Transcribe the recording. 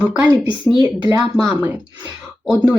Вокальні пісні для мами. Одну.